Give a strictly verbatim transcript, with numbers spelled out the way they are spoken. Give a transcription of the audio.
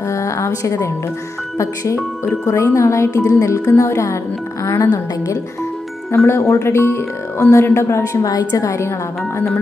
ആവശ്യകതയുണ്ട്. പക്ഷേ ഒരു കുറേ നാളായിട്ട് ഇതിൽ നിൽക്കുന്നവരാ ആണെന്നുണ്ടെങ്കിൽ നമ്മൾ ഓൾറെഡി ഒന്നോ രണ്ടോ പ്രാവശ്യം വായിച്ച കാര്യങ്ങളാവാം, അത് നമ്മൾ.